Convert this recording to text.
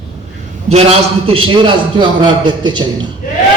যে রাজনীতি, সেই রাজনীতি আমরা আর দেখতে চাই না।